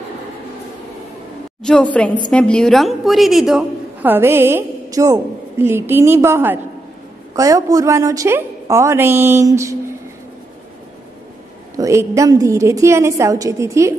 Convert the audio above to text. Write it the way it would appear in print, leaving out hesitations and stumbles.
જો ફ્રેન્ડ્સ, મેં બ્લુ રંગ પૂરી દીધો. હવે જો લીટીની બહાર કયો પૂરવાનો છે? ઓરેન્જ. તો એકદમ ધીરેથી અને સાવચેતીથી.